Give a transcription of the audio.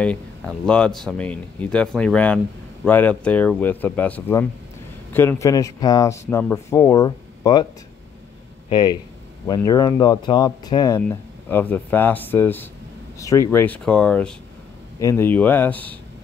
And Lutz, I mean, he definitely ran right up there with the best of them. Couldn't finish past number 4, but hey, when you're in the top 10 of the fastest street race cars in the US,